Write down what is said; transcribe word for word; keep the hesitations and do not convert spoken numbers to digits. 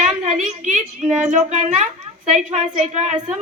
जाम झाली की लोकांना साईट व्हा, साईट व्हा असं.